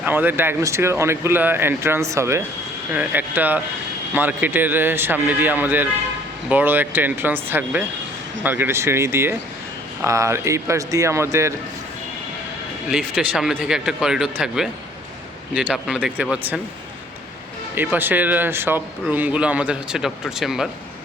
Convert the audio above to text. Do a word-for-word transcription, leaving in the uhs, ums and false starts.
আমাদের ডায়াগনস্টিকের অনেকগুলো এন্ট্রান্স হবে। একটা মার্কেটের সামনে দিয়ে আমাদের বড় একটা এন্ট্রান্স থাকবে মার্কেটের সিঁড়ি দিয়ে, আর এই পাশ দিয়ে আমাদের লিফটের সামনে থেকে একটা করিডোর থাকবে, যেটা আপনারা দেখতে পাচ্ছেন। এই পাশের সব রুমগুলো আমাদের হচ্ছে ডক্টর চেম্বার।